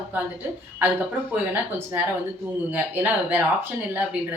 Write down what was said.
உட்காந்துட்டு அதுக்கப்புறம் போய் வேணா கொஞ்ச நேரம் வந்து தூங்குங்க. ஏன்னா வேற ஆப்ஷன் இல்லை அப்படின்ற.